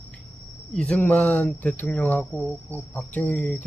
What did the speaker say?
이승만 대통령하고 그 박정희.